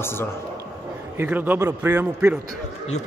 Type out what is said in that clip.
Sezona. Igra dobro, prijem u Pirot.